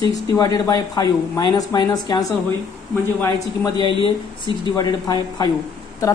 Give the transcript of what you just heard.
6 divided by 5, minus minus cancel होईल, म्हणजे वायची किंमत यायली आहे 6 divided by 5. तर.